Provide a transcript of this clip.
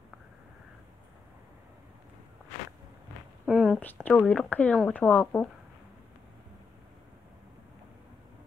귀 쪽 이렇게 해주는 거 좋아하고.